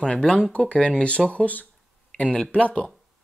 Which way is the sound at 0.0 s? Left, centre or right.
Left.